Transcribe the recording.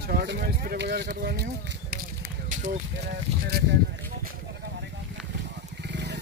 छाड़ में स्प्रे वगैरह करवानी हो तो।